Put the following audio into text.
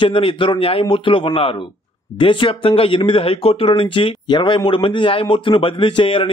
చెందిన ఇద్దరు న్యాయమూర్తులు ఉన్నారు. దేశవ్యాప్తంగా 8 హైకోర్టుల నుంచి 23 మంది న్యాయమూర్తులను బదిలీ చేయాలని.